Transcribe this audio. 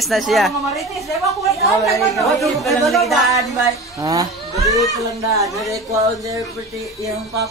Na siya. Mga marites, di ba ko? Gabi ko lang daan, bay. Ha? Gabi ko lang daan. Nare ko on the airport iyang.